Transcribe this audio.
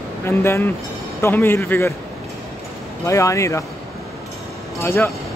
And then Tommy Hilfiger, भाई आ नहीं रहा, आजा।